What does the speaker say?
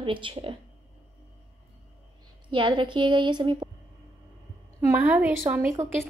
वृक्ष है। याद रखिएगा ये सभी। महावीर स्वामी को किस